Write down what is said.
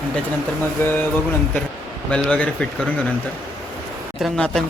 आणि त्याच्यानंतर मग बघू नंतर बल्ब वगैरे फिट करून घेऊ नंतर. मित्रांनो, आता मी.